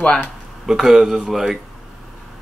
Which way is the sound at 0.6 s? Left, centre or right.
Centre.